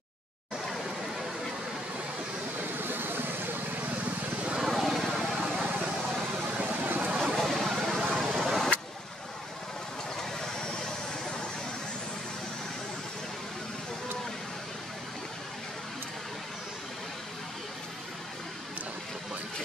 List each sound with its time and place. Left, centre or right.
2.8 s vehicle: right
4.0 s vehicle: right
4.6 s vehicle: centre
6.4 s vehicle: right
7.2 s a sound: centre
7.9 s vehicle: centre
8.3 s vehicle: centre